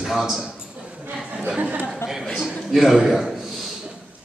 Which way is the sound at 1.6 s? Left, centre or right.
Right.